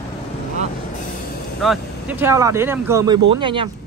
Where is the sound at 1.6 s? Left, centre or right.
Centre.